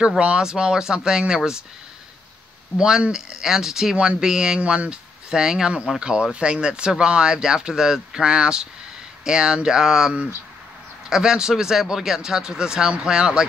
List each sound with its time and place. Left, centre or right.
0.2 s speech: centre
3.1 s speech: centre